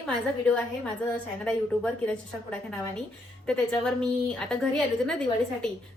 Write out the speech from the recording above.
माझा व्हिडिओ आहे, माझं चॅनल आहे यूट्यूबवर किरण शशांक उडाखे नावाने. तर त्याच्यावर मी आता घरी आली होती ना दिवाळीसाठी.